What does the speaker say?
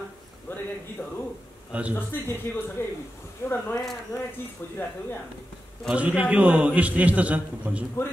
गरेका गीतहरू जस्तै देखिएको छ क्या, एउटा नयाँ नयाँ चिज खोजिरहेको थियौँ क्या हामीले। हजुर, यो यस्तो यस्तो छ भन्छु।